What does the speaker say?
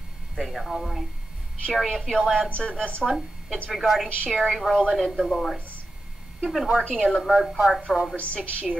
There you go. All right. Sherry, if you'll answer this one, it's regarding Sherry, Roland, and Dolores. You've been working in Leimert Park for over 6 years.